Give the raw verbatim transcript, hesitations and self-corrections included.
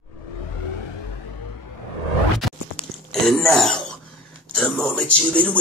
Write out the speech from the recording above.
And now, the moment you've been